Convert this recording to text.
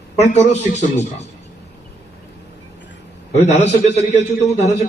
પણ કરો શિક્ષણનું કામ. હવે ધારાસભ્ય તરીકે છું તો હું ધારાસભ્ય.